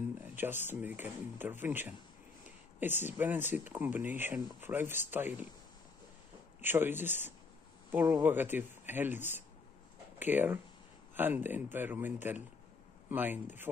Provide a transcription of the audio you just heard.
Just medical intervention. It is balanced combination of lifestyle choices, provocative health care, and environmental mindfulness.